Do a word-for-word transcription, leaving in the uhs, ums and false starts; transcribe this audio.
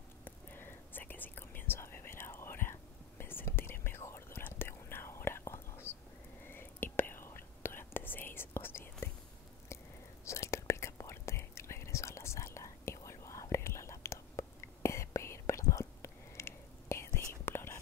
Sé que si comienzo a beber ahora, me sentiré mejor durante una hora o dos, y peor durante seis o siete. Suelto el picaporte, regreso a la sala y vuelvo a abrir la laptop. He de pedir perdón. He de implorar.